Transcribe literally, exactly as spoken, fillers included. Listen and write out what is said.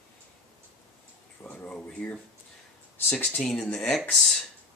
Right over here. sixteen in the X.